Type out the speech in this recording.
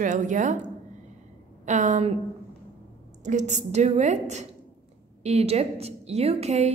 Australia. Let's do it. Egypt, UK.